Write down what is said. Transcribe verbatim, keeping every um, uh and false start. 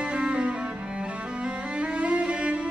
(no speech)